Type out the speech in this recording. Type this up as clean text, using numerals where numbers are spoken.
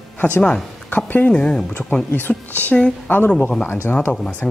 하지만 카페인은 무조건 이 수치 안으로 먹으면 안전하다고만